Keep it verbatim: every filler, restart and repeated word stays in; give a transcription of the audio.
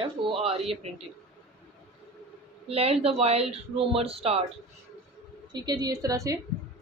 वो आ रही है printing. Let the wild rumour start. ठीक है जी, इस तरह से।